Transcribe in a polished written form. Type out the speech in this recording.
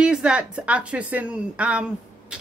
She's that actress in